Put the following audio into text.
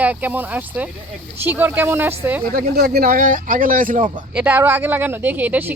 কেমন আসছে, শিকড় কেমন আসছে? এটা কিন্তু একদিন আগে আগে লাগাইছিলাম আপা। এটা আরো আগে লাগানো, দেখি এটা।